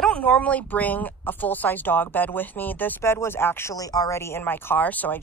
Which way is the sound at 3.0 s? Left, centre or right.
Left.